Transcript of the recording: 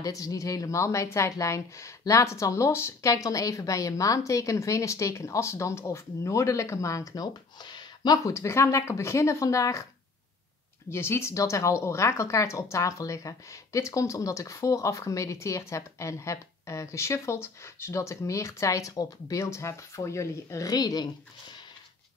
Dit is niet helemaal mijn tijdlijn. Laat het dan los. Kijk dan even bij je maanteken, Venusteken, ascendant of noordelijke maanknoop. Maar goed, we gaan lekker beginnen vandaag. Je ziet dat er al orakelkaarten op tafel liggen. Dit komt omdat ik vooraf gemediteerd heb en heb geshuffeld, zodat ik meer tijd op beeld heb voor jullie reading.